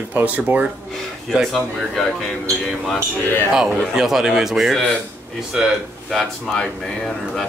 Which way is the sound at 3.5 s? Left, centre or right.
Centre.